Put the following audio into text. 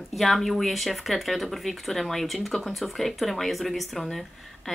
Ja miłuję się w kredkach do brwi, które mają cieniutką końcówkę i które mają z drugiej strony